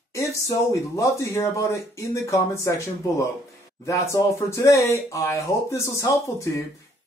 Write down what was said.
If so, we'd love to hear about it in the comment section below. That's all for today. I hope this was helpful to you.